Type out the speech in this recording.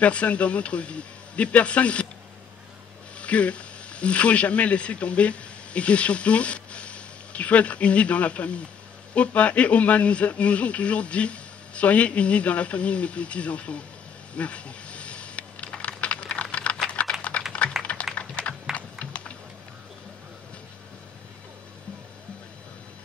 Personnes dans notre vie, des personnes que il ne faut jamais laisser tomber et que surtout qu'il faut être unis dans la famille. Opa et Oma nous ont toujours dit, soyez unis dans la famille, mes petits-enfants. Merci.